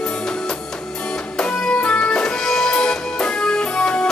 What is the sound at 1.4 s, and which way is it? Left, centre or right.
Music, centre.